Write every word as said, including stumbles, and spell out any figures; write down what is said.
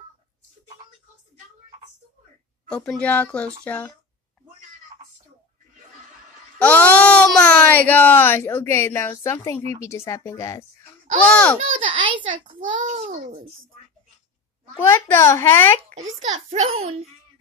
Open jaw, close jaw. Oh my gosh. Okay, now something creepy just happened, guys. Whoa! Oh no, the eyes are closed. What the heck? I just got thrown.